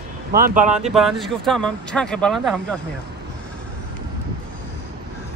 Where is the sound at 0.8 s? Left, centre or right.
Centre.